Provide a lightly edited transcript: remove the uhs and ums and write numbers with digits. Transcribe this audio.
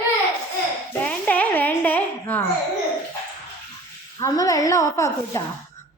വേണ്ടേ വേണ്ടേ. ആ, അമ്മ വെള്ളം ഓഫാക്കൂട്ടാ.